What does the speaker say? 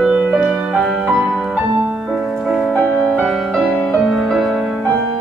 (no speech)